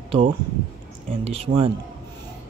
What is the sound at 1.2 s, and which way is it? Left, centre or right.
Speech, right.